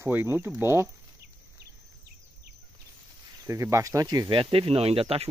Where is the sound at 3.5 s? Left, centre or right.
Right.